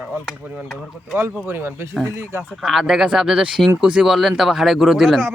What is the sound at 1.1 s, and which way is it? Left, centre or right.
Speech, right.